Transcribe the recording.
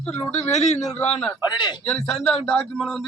Hospital விட்டு வெளியே நில்றான்னு. அடடே. எனக்கு சந்தேகம் டாக்டர் மேல வந்து.